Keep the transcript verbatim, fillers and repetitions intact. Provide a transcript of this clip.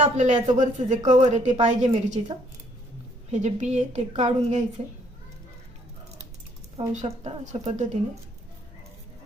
आपल्याला याचं वरचं जे कवर आहे ते पाहिजे मिरचीचं. हे जे बी आहे ते काढून घ्यायचं. पाहू शकता अशा पद्धतीने.